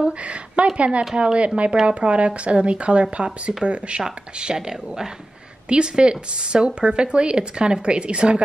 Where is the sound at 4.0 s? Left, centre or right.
Centre.